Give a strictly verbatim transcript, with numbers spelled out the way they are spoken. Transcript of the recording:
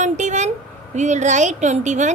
twenty-one, we will write twenty-one.